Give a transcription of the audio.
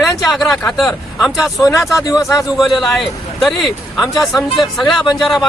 सगळ्यांच्या आग्रहा खातर आमच्या सोन्याचा दिवस आज उगवलेला आहे. तरी आमच्या सगळ्या बंजारा.